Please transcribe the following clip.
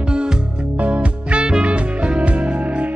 (no speech)